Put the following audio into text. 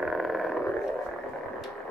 (no speech)